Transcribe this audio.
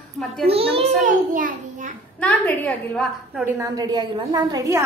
ಮಧ್ಯಾಹ್ನ ನಾನು ರೆಡಿ ಆಗಿಲ್ವಾ ನೋಡಿ, ನಾನು ರೆಡಿ ಆಗಿಲ್ವಾ, ನಾನು ರೆಡಿ.